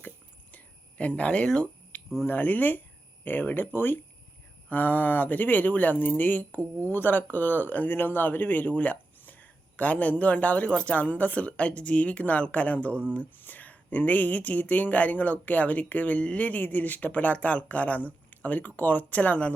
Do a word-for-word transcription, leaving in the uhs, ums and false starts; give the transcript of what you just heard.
രണ്ടാളേ ഉള്ളൂ, മൂന്നാളില്ലേ? എവിടെ പോയി? ആ, അവർ വരൂല. നിന്റെ ഈ കൂതറൊക്കെ ഇതിനൊന്നും അവർ വരൂല. കാരണം എന്തുകൊണ്ടാണ്? അവർ കുറച്ച് അന്തസ് ആയിട്ട് ജീവിക്കുന്ന ആൾക്കാരാണെന്ന് തോന്നുന്നു. നിന്റെ ഈ ചീത്തയും കാര്യങ്ങളൊക്കെ അവർക്ക് വലിയ രീതിയിൽ ഇഷ്ടപ്പെടാത്ത ആൾക്കാരാണ്. അവർക്ക് കുറച്ചലാന്നാണ്.